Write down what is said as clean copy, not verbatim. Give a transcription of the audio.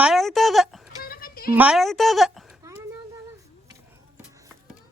ಮಾಯ ಐತ ಅದ, ಮಾಯ ಐತ ಅದ.